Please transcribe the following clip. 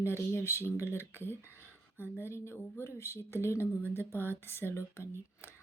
நிறைய விஷயங்கள் இருக்குது. அது மாதிரி ஒவ்வொரு விஷயத்துலையும் நம்ம வந்து பார்த்து செலவு பண்ணி.